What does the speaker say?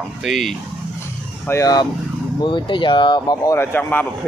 ទីហើយមួយវិញទៀតបងប្អូនដែលចង់បានប្រភេទ។